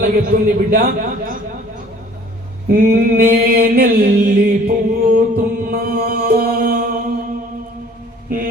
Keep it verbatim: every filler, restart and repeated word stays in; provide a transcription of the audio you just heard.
చెప్తుంది బిడ్డ, నేనెళ్ళిపోతున్నా.